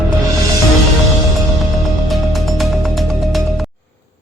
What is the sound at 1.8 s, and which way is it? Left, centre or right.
Music, centre.